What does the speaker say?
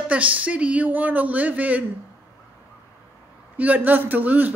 The city you want to live in. You got nothing to lose.